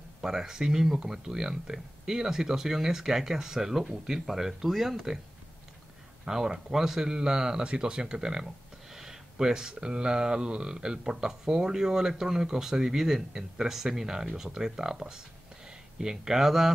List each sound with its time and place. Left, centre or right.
0.2 s speech: centre
6.2 s speech: centre